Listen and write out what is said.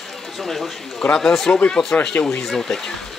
To jsou nejhorší. Akorát ten sloup bych potřeboval ještě uříznout teď.